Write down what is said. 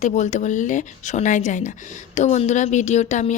বলতে বললে শোনাই যায় না। তো বন্ধুরা, ভিডিওটা আমি